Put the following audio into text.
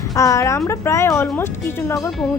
আর আমরা প্রায় অলমোস্ট কৃষ্ণনগর পৌঁছে।